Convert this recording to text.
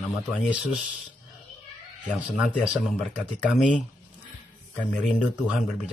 Nama Tuhan Yesus yang senantiasa memberkati kami. Kami rindu Tuhan berbicara.